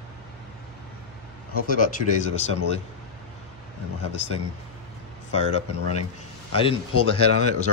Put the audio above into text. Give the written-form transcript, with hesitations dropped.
Hopefully about 2 days of assembly, and we'll have this thing fired up and running. I didn't pull the head on it. It was